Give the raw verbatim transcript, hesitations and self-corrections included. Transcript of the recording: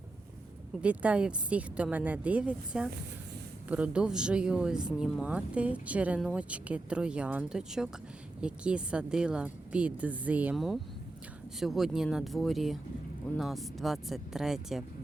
Вітаю всіх, хто мене дивиться. Продовжую знімати череночки трояндочок, які садила під зиму. Сьогодні на дворі у нас двадцять третє.